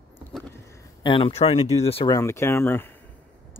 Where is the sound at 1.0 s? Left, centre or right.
Left.